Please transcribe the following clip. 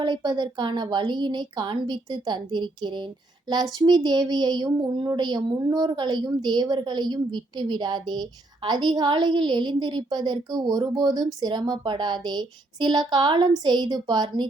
வரவழைப்பதற்கான வழியினை காண்பித்து தந்திருக்கிறேன். லட்சுமி தேவியையும் உன்னுடைய முன்னோர்களையும் தேவர்களையும் விட்டு விடாதே. அதிகாலையில் எழுந்திருப்பதற்கு ஒருபோதும் சிரமப்படாதே. சில காலம் செய்து பார்.